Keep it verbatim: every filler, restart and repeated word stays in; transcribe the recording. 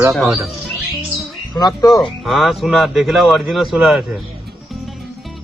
রাখো এটা। শোনার তো? হ্যাঁ, সোনার, দেখলাম অরিজিনাল সোনার আছে।